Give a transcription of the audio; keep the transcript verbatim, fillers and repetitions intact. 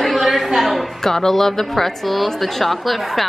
Gotta love the pretzels, the chocolate fountain.